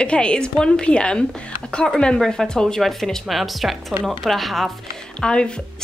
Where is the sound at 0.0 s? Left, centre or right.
Centre.